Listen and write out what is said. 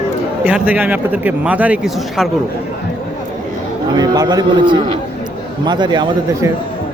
এই হাট থেকে আমি আপনাদেরকে মাঝারি কিছু ষাঁড় গরু, আমি বারবারই বলেছি মাঝারি আমাদের দেশের।